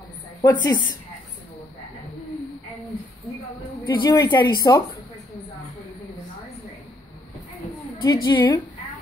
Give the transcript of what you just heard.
What's this? Did you eat Daddy's sock? Did you?